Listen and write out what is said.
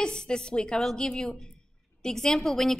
This week, I will give you the example when you